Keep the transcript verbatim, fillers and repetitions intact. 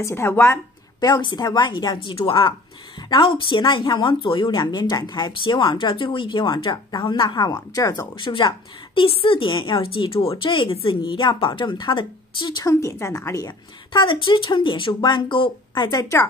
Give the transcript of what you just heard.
写太弯，不要写太弯，一定要记住啊。然后撇呢，你看往左右两边展开，撇往这儿，最后一撇往这儿，然后捺画往这儿走，是不是？第四点要记住，这个字你一定要保证它的支撑点在哪里？它的支撑点是弯钩，哎，在这儿。